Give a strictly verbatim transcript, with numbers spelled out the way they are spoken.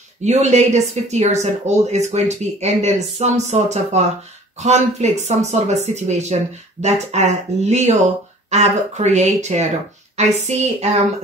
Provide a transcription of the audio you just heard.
You ladies fifty years and old is going to be ending some sort of a conflict, some sort of a situation that a Leo have created. I see um,